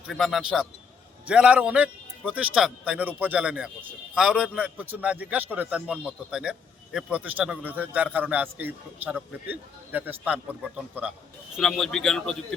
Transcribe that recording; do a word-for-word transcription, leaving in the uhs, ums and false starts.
মান্নান সাহেব জেলার অনেক প্রতিষ্ঠান তাইনের উপজেলা নিয়ে করছে, কারোর কিছু না জিজ্ঞাসা করে তার মন মতো তাইনের এই প্রতিষ্ঠানগুলো, যার কারণে আজকে এই স্মারকলিপি যাতে স্থান পরিবর্তন করা হয়। সুনামগঞ্জ বিজ্ঞান ও প্রযুক্তি।